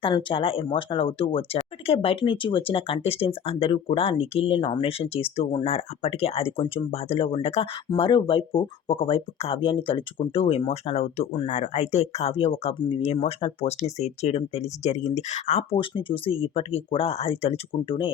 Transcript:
తను చాలా ఎమోషనల్ అవుతూ వచ్చాడు. ఇప్పటికే బయట నుంచి వచ్చిన కంటెస్టెంట్స్ అందరూ కూడా నిఖిల్ని నామినేషన్ చేస్తూ ఉన్నారు. అప్పటికే అది కొంచెం బాధలో ఉండగా మరోవైపు ఒకవైపు కావ్యాన్ని తలుచుకుంటూ ఎమోషనల్ అవుతూ ఉన్నారు. అయితే కావ్య ఒక ఎమోషనల్ పోస్ట్ని షేర్ చేయడం తెలిసి జరిగింది. ఆ పోస్ట్ని చూసి ఇప్పటికీ కూడా అది తలుచుకుంటూనే.